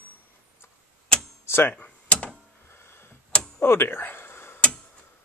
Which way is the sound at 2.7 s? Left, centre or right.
Left.